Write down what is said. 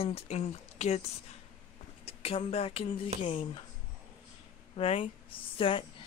And gets to come back into the game. Ready, set.